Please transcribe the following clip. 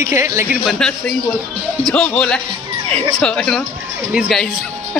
ठीक है, लेकिन बंदा सही बोला जो बोला है। So, please guys.